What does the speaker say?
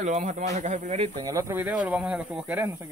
Lo vamos a tomar el café primerito. En el otro video lo vamos a hacer lo que vos querés, no sé qué.